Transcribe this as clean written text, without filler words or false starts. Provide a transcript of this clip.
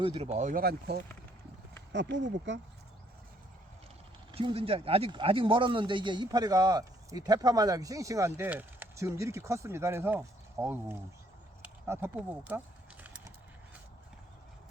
보여드려봐. 여간 커. 하나 뽑아볼까? 지금도 이제 아직 멀었는데 이게 이파리가 이 대파마냥 싱싱한데 지금 이렇게 컸습니다. 그래서 어이구, 하나 더 뽑아볼까?